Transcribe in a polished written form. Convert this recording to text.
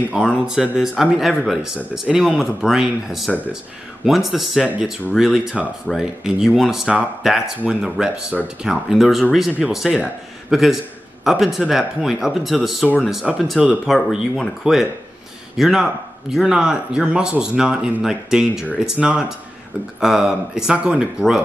Arnold said this. I mean, everybody said this. Anyone with a brain has said this. Once the set gets really tough, right, and you want to stop, that's when the reps start to count. And there's a reason people say that, because up until that point, up until the soreness, up until the part where you want to quit, your muscle's not in like danger. It's not going to grow.